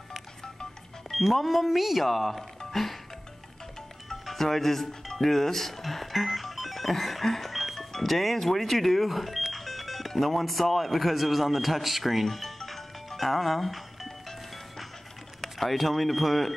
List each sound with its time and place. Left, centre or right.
1.1 s speech: centre
4.3 s speech: centre
15.4 s a sound: centre
15.8 s speech: centre